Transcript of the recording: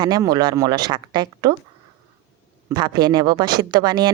এখানে মূলো আর মূলো শাকটা একটু ভাপিয়ে নেব বা সিদ্ধ বানিয়ে।